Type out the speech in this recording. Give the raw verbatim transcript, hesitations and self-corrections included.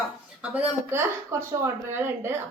അപ്പൊ നമുക്ക് കുറച്ച് ഓർഡറുകളുണ്ട്.